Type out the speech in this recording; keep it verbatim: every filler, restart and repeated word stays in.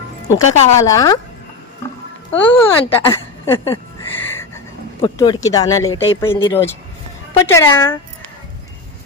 ఇంకా కావాలా ఊ అంట. పుట్టోడికి దానా లేట్ అయిపోయింది ఈరోజు. పుట్టోడా.